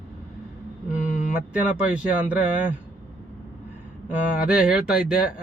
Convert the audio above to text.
ಮತ್ತೇನಪ್ಪ ವಿಷಯ ಅಂದರೆ, ಅದೇ ಹೇಳ್ತಾ ಇದ್ದೆ.